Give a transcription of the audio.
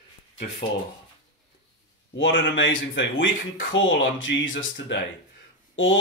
before. What an amazing thing. We can call on Jesus today. All